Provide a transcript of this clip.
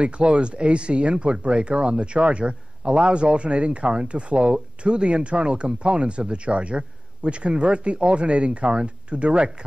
Closed AC input breaker on the charger allows alternating current to flow to the internal components of the charger, which convert the alternating current to direct current.